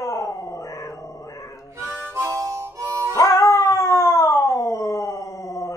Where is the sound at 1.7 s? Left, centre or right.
Right.